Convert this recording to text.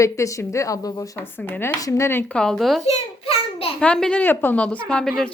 Bekle şimdi. Abla boşalsın gene. Şimdi ne renk kaldı? Şimdi pembe. Pembeleri yapalım ablası. Pembeleri.